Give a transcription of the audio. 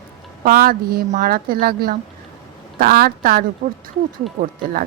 পা দিয়ে মারাতে লাগলাম, তার উপর থু থু করতে লাগলাম।